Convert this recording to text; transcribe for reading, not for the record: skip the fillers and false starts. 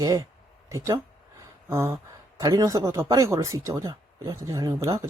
됐죠? 달리는 속도보다 더 빠르게 걸을 수 있죠. 그죠? 그죠? 천천히 달리는 것보다. 그죠?